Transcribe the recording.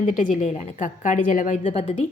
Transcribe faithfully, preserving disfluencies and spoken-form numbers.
പത്തനംതിട്ട ജില്ലയിലാണ്. കക്കാട് ജലവൈദ്യുത പദ്ധതി.